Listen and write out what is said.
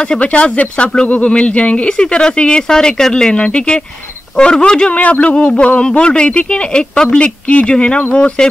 से 50 जिप्स आप लोगों को मिल जाएंगे। इसी तरह से ये सारे कर लेना, ठीक है। और वो जो मैं आप लोगों को बोल रही थी कि एक पब्लिक की जो है ना वो सेव।